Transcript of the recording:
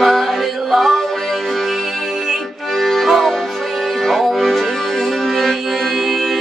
It'll always be home sweet home to me.